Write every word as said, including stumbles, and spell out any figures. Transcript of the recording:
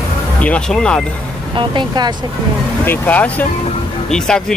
E não achamos nada. Não tem caixa aqui. Não tem caixa e saco de